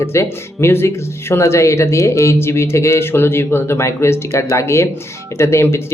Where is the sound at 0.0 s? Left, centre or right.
Left.